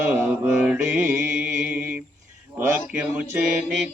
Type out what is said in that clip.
వాక్యము చేని.